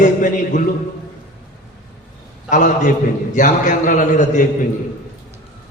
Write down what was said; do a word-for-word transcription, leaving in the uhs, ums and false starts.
అయిపోయినాయి గుళ్ళు, చాలా రద్దీ అయిపోయింది. ధ్యాన కేంద్రాలన్నీ రద్దీ అయిపోయినాయి.